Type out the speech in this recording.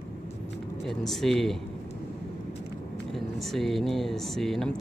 NC นี่สีน้ำ